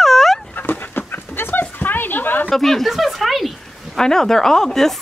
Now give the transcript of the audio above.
This one's tiny, Mom. This one's tiny. I know, they're all this.